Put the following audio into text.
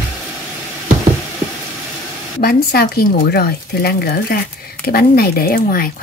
Bánh sau khi nguội rồi thì Lan gỡ ra. Cái bánh này để ở ngoài.